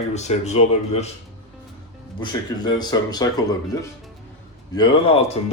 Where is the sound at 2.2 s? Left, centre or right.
Centre.